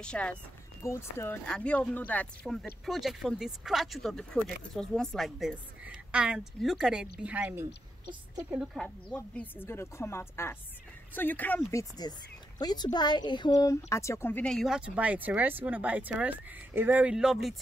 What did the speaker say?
As Goldstone, and we all know that from the project, from the scratch of the project, it was once like this. And look at it behind me. Just take a look at what this is going to come out as. So you can't beat this. For you to buy a home at your convenience, you have to buy a terrace. You want to buy a terrace, a very lovely